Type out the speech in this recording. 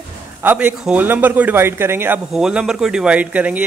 अब एक whole number को डिवाइड करेंगे, अब होल नंबर को डिवाइड करेंगे।